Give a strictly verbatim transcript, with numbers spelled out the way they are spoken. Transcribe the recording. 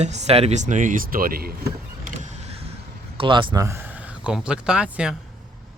Сервісною історією. Класна комплектація.